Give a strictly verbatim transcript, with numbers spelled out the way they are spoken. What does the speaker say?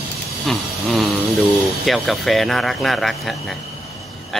อืมดูแก้วกาแฟน่ารักน่ารักฮะนะ